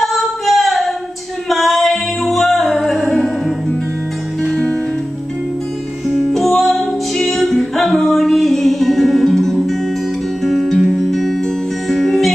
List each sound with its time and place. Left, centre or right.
0.0 s singing: centre
1.5 s music: centre
4.5 s music: left
6.0 s music: centre